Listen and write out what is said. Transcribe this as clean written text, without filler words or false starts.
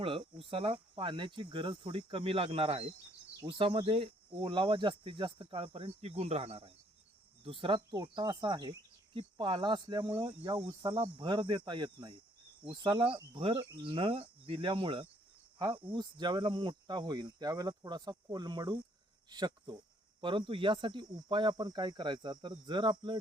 ऊसाला पाण्याची गरज थोडी कमी लागणार आहे. ऊसामध्ये ओलावा जास्तीत जास्त काळपर्यंत टिकून राहणार आहे. दुसरा तोटा असा आहे की पाला असल्यामुळं या ऊसाला भर देता येत नाही. ऊसाला भर न दिल्यामुळं हा ऊस ज्यावेळेला मोठा होईल त्यावेळेला थोडासा कोलमडू शकतो. परंतु यासाठी उपाय आपण काय करायचा, तर जर आपलं